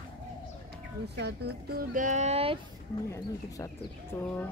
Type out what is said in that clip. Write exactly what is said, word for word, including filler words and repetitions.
Rusa tutul, guys. Iya, ini rusa tutul.